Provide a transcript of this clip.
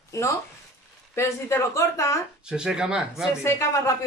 ¿No? Pero si te lo cortas, Se seca más rápido. Se seca más rápido.